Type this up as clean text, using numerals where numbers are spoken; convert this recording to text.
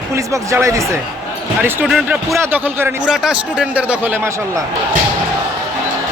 Police box জ্বালাই দিছে, আর স্টুডেন্টরা পুরা দখল করে, পুরাটা স্টুডেন্টদের দখলে মাশাল্লাহ।